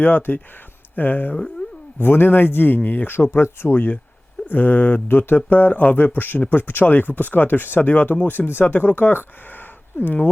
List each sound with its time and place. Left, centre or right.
0.0 s speech: left
2.0 s speech: left
3.3 s speech: left
3.8 s speech: left
5.0 s speech: left
5.5 s speech: left
8.4 s speech: left